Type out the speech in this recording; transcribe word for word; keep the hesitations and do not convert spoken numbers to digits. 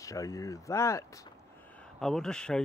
Show you that. I want to show